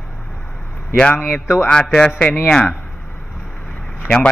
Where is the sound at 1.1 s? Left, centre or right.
Left.